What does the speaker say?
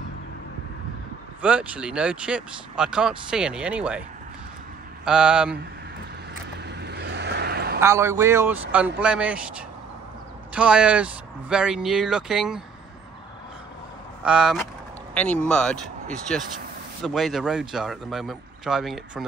Virtually no chips. I can't see any anyway. Alloy wheels, unblemished. Tyres, very new looking. Any mud is just the way the roads are at the moment, driving it from the